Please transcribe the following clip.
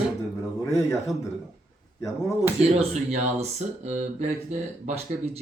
Biraz oraya yakındır. Yani ona o şey. Giresun yağlısı belki de başka bir.